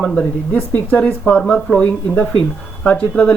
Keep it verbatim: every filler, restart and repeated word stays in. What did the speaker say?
ಬರೀರಿ. This picture is farmer ploughing in the field. ಆ ಚಿತ್ರದಲ್ಲಿ.